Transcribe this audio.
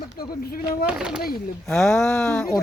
Döküntüsü falan varsa onu da yiyelim. Ha.